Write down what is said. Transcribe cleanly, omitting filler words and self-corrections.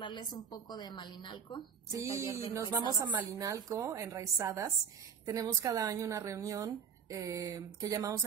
Hablarles un poco de Malinalco. Sí, nos vamos a Malinalco, Enraizadas. Tenemos cada año una reunión que llamamos